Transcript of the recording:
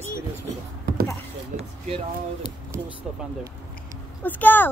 Videos for them. Okay. So let's get all the cool stuff on there. Let's go.